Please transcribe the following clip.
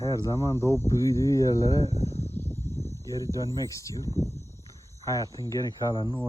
Her zaman doğup büyüdüğü yerlere geri dönmek istiyor. Hayatın geri kalanını.